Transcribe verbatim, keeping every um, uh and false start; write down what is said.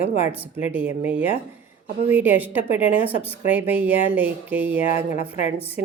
വാട്സപ്പിൽ D M ചെയ്യുക. അപ്പോൾ വീഡിയോ ഇഷ്ടപ്പെടുകയാണെങ്കിൽ സബ്സ്ക്രൈബ് ചെയ്യുക, ലൈക്ക് ചെയ്യുക, നിങ്ങളെ ഫ്രണ്ട്സിന്.